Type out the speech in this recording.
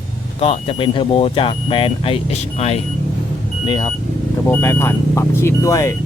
ก็จะเป็นเทอร์โบจากแบรนด์ IHI นี่ครับเทอร์โบแปรผันปรับคีบด้วย